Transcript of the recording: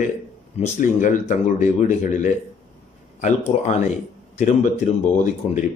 முஸ்லிம்கள் தங்களுடைய வீடுகளிலே அல் குர்ஆனை திரும்ப திரும்ப ஓதிக்கொண்டிருப்பார்கள்.